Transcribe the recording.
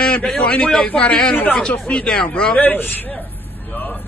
Before anything, it's not an animal. Get your feet down, bro. Bitch.